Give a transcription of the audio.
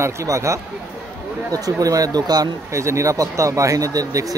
আর কি বাঘা, প্রচুর পরিমাণে দোকান। এই যে নিরাপত্তা বাহিনীদের দেখছি।